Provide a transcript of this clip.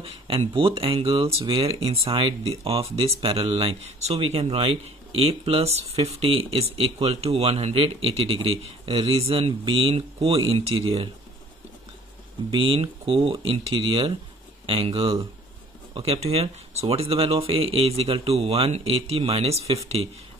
And both angles were inside of this parallel line. So we can write A plus 50 is equal to 180 degree. Reason being co-interior angle. Okay, up to here. So what is the value of A? A is equal to 180 minus 50.